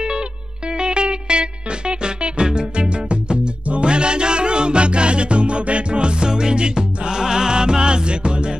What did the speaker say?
Owela nyarumba kaja tumo bet moso winji amaze kole.